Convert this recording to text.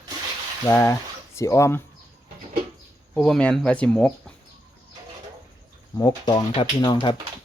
ว่าสิอ่อม โอ้บ่แม่นว่าสิหมก หมกตองครับพี่น้องครับ